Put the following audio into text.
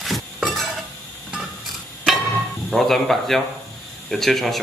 然后咱们把姜也切成小。